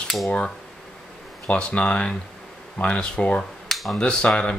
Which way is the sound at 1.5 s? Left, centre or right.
Left.